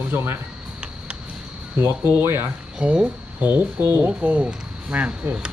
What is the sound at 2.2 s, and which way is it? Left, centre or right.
Speech, right.